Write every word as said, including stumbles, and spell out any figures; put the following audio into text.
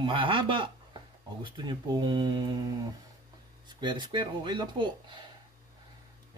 Mahahaba o gusto nyo pong square square, okay lang po.